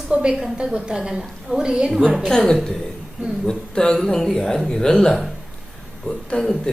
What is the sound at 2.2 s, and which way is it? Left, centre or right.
Speech, centre.